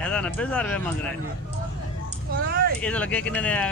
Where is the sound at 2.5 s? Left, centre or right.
Right.